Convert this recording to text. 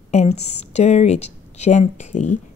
and stir it gently.